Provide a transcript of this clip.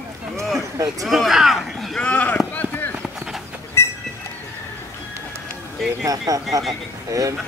Enak. Enak.